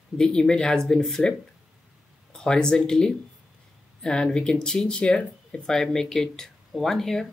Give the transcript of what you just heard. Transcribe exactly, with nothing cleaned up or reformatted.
The image has been flipped horizontally, and we can change here. If I make it one here.